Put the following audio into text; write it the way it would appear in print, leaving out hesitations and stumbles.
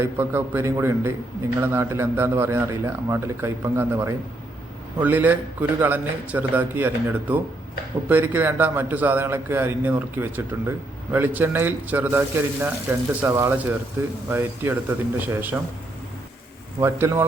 കൈപ്പക്ക ഉപ്പേരിയും കൂടി ഉണ്ട്. നിങ്ങളുടെ നാട്ടിൽ എന്താണെന്ന് പറയാൻ അറിയില്ല, നമ്മുടെ നാട്ടിൽ കൈപ്പങ്ങ എന്ന് പറയും. ഉള്ളിലെ കുരു കളഞ്ഞ് ചെറുതാക്കി അരിഞ്ഞെടുത്തു. ഉപ്പേരിക്ക് വേണ്ട മറ്റു സാധനങ്ങളൊക്കെ അരിഞ്ഞ് നുറുക്കി വെച്ചിട്ടുണ്ട്. വെളിച്ചെണ്ണയിൽ ചെറുതാക്കി അരിഞ്ഞ 2 സവാള ചേർത്ത് വഴറ്റിയെടുത്തതിന് ശേഷം വറ്റൽമുളക്.